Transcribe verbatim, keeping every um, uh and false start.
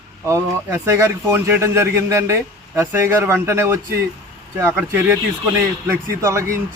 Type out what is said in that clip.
ఆ, ఎస్ఐ గారికి ఫోన్ చేయడం జరిగిందండి. ఎస్ఐ గారు వెంటనే వచ్చి చ- అక్కడ చర్య తీసుకుని ఫ్లెక్సీ తొలగించి.